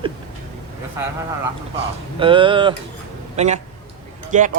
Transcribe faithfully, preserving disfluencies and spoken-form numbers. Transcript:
เดี๋ยวใครถ้ารักหรือเปล่า เออ เป็นไง แยก